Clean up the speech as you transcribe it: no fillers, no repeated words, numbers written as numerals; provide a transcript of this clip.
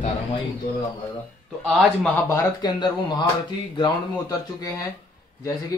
तो आज महाभारत के अंदर वो महारथी ग्राउंड में उतर चुके हैं। जैसे कि।